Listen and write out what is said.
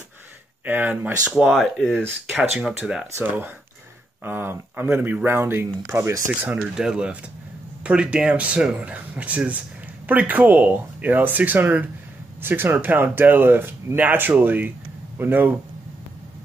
And my squat is catching up to that. So I'm going to be rounding probably a 600 deadlift pretty damn soon, which is pretty cool. You know, 600 pound deadlift naturally with no